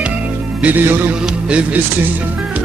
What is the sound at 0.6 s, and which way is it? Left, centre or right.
Speech, right.